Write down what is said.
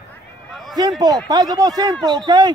Simple, pass the ball simple, okay?